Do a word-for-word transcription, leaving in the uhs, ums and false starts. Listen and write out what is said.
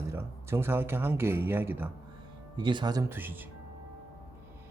아니라 정사각형 한 개의 이야기다. 이게 사 점 투시지.